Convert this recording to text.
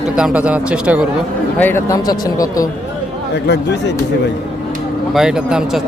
একটু দামটা জানার চেষ্টা করব। ভাই, এটার দাম চাচ্ছেন কত? 1 লাখ 2 চাইতেছি ভাই। ভাই, এটার দাম চাচ্ছে।